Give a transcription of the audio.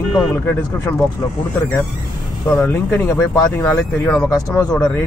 Link உங்களுக்கு description பாக்ஸில் கொடுத்துருக்கேன். ஸோ அந்த லிங்க்கை நீங்கள் போய் பார்த்தீங்கனாலே தெரியும் நம்ம கஸ்டமர்ஸோட.